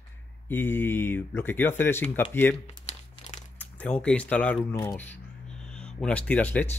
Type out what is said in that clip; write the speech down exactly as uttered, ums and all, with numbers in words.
Y lo que quiero hacer es hincapié. Tengo que instalar unos, unas tiras L E D.